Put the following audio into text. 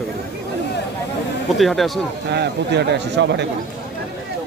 প্রতি হাটে আসেন? হ্যাঁ, প্রতি হাটে আসি, সব হাটে করি।